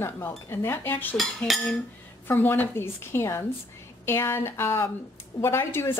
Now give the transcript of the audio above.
Milk, and that actually came from one of these cans. And what I do is